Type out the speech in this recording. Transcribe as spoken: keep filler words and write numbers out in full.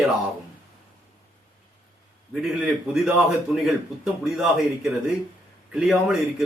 ஆகும். வீடுகளிலே புதிதாக துணிகள் புத்தம் புதிதாக இருக்கிறது, கிழியாமல் இருக்கிறது.